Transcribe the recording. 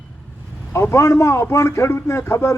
અભણમાં અભણ ખેડૂતને ખબર.